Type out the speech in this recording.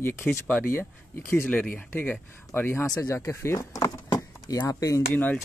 ये खींच पा रही है, ये खींच ले रही है, ठीक है। और यहाँ से जाके फिर यहाँ पे इंजन ऑयल।